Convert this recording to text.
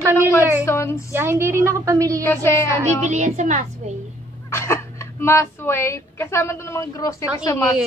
Ng Familiar. Watsons. Yeah, hindi rin ako familiar dyan sa Kasi, ano, Bibili yan sa Masway. Masway. Kasama to ng mga grocery sa Ang ingay.